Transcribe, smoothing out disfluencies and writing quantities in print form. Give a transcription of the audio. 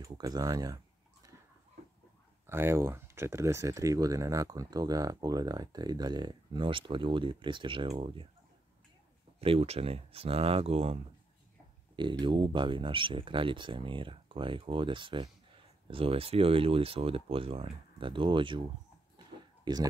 Ukazanja. A evo, 43 godine nakon toga, pogledajte, i dalje mnoštvo ljudi pristiže ovdje. Privučeni snagom i ljubavi naše kraljice mira, koja ih ovdje sve zove. Svi ovi ljudi su ovdje pozvani da dođu iz.